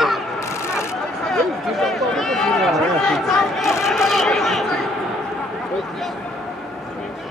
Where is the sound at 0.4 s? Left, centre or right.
Left.